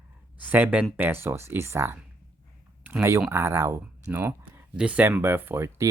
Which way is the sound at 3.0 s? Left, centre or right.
Right.